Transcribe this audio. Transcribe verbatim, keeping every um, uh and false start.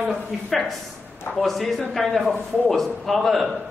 Of effects or certain kind of a force, power.